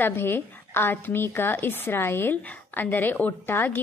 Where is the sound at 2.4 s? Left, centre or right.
Left.